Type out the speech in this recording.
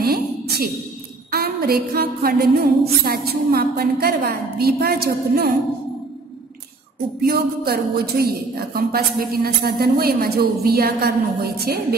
છે. આમ રેખાખંડનું સાચું માપન કરવા દ્વિભાજકનો ઉપયોગ કરવો જોઈએ. આ કંપાસ પેટીના સાધન હોય એમાં જો વી આકારનું હોય છે.